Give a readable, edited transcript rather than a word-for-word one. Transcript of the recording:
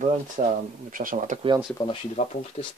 Obrońca, przepraszam, atakujący ponosi 2 punkty.